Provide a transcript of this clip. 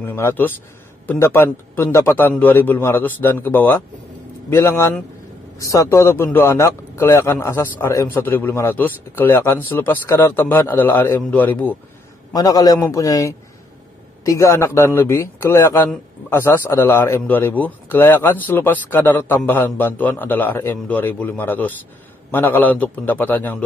RM500, pendapatan 2.500 dan ke bawah, bilangan satu ataupun dua anak, kelayakan asas RM1.500, kelayakan selepas kadar tambahan adalah RM2.000. Manakala yang mempunyai tiga anak dan lebih, kelayakan asas adalah RM2.000, kelayakan selepas kadar tambahan bantuan adalah RM2.500. Manakala untuk pendapatan yang